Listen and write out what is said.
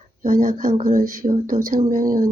연약한 그릇이요 또 생명의.